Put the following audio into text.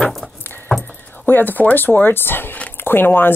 We have the Four of Swords, Queen of Wands.